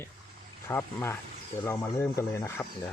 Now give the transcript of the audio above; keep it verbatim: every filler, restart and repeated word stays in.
ครับมาเดี๋ยวเรามาเริ่มกันเลยนะครับเดี๋ยว